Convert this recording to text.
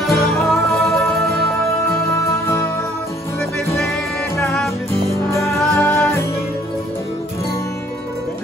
Let me lay down beside you.